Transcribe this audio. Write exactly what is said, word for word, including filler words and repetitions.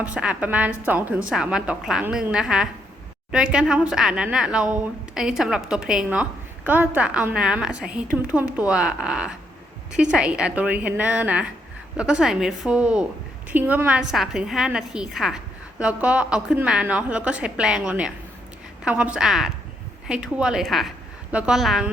สะอาดประมาณ สองถึงสาม วันต่อครั้งหนึ่งนะคะ โดยการทำความสะอาดนั้นน่ะเราอันนี้สำหรับตัวเพลงเนาะก็จะเอาน้ำใส่ให้ท่วมๆตัว ที่ใส่ตัวรีเทนเนอร์นะ แล้วก็ใส่เม็ดฟูทิ้งไว้ประมาณ สามถึงห้า นาทีค่ะ แล้วก็เอาขึ้นมาเนาะแล้วก็ใช้แปรงเราเนี่ย ทำความสะอาดให้ทั่วเลยค่ะ แล้วก็ล้าง